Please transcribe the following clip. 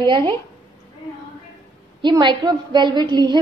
लिया है। ये माइक्रो वेलवेट ली है।